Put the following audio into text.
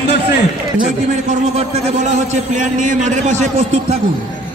উভয় টিমের কর্মকর্তাকে বলা হচ্ছে প্লেয়ার নিয়ে মাঠের পাশে প্রস্তুত থাকুন।